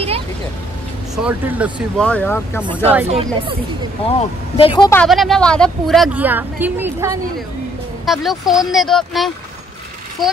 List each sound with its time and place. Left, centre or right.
1.1 s speech: centre
3.1 s speech: centre
4.1 s speech: centre